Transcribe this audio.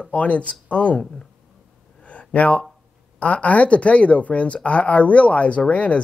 on its own. Now, I have to tell you though, friends, I realize Iran is